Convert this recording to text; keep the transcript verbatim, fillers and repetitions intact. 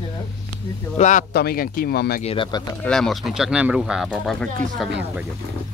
Láttam, igen, kim van megint repet lemosni, csak nem ruhába, az meg tiszta víz vagyok.